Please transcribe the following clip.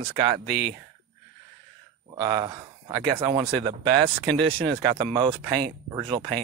It's got the, I guess I want to say the best condition. It's got the most paint, original paint.